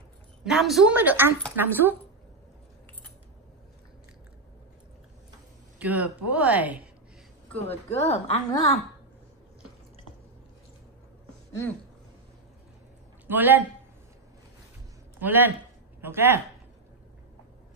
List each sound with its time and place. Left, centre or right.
0.4 s a woman's voice: centre
5.8 s speech: centre
7.5 s a woman's voice: left
13.3 s speech: centre
15.1 s a woman's voice: centre